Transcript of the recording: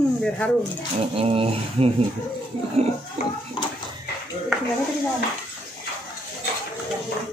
Biar harum. Gimana tadi, Mama?